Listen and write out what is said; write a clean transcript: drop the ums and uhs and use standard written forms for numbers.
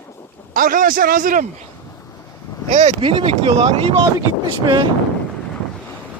Arkadaşlar hazırım. Evet, beni bekliyorlar. İyi abi gitmiş mi?